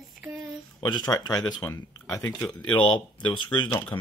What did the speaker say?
Screws. Well, just try this one. I think the screws don't come.